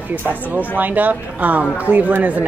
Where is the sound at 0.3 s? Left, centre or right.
Right.